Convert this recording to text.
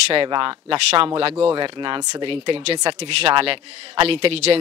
Diceva: lasciamo la governance dell'intelligenza artificiale all'intelligenza.